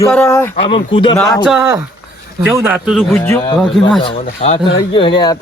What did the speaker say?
કરે. આમ આમ કૂદે. નાચા. કેવું નાચતું તું ગુજ્યો? બાકી નાચ. હા, ચડાઈ ગયો ને.